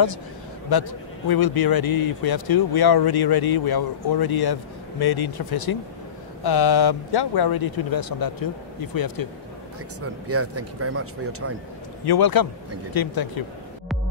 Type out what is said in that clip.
But we will be ready if we have to. We are already ready. We already have made interfacing. Yeah, we are ready to invest on that too, if we have to. Excellent. Pierre, thank you very much for your time. You're welcome. Thank you. Tim, thank you.